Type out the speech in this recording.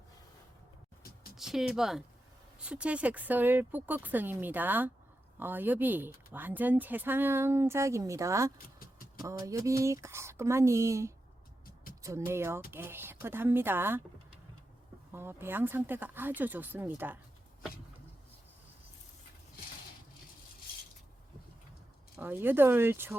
7번 수채색설 북극성입니다. 엽이 완전 최상작입니다. 엽이 깔끔하니 좋네요. 깨끗합니다. 배양 상태가 아주 좋습니다. 8초.